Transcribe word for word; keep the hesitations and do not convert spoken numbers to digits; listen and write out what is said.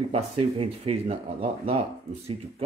Passeio que a gente fez na, lá, lá no sítio.